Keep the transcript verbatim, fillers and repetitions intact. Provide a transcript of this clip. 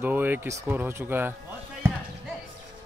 दो एक स्कोर हो चुका है।